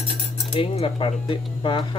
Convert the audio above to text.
En la parte baja.